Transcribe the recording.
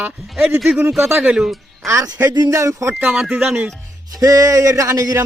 এই তুই কোনো কথা কইলু? আর সেদিন যে আমি ফটকা মারতে জানিস, সে রানীগ্রাম।